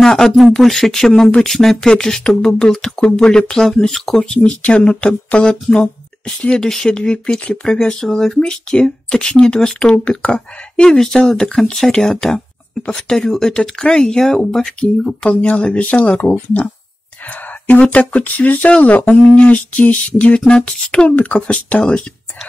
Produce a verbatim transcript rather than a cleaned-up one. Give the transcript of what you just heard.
На одну больше, чем обычно, опять же, чтобы был такой более плавный скос, не стянуто полотно. Следующие две петли провязывала вместе, точнее два столбика, и вязала до конца ряда. Повторю, этот край я убавки не выполняла, вязала ровно. И вот так вот связала, у меня здесь девятнадцать столбиков осталось.